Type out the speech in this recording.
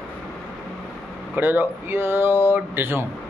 खड़े हो जाओ। ये डिशम।